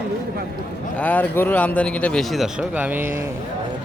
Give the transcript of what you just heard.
আর গরুর আমদানি কিটা বেশি দর্শক, আমি।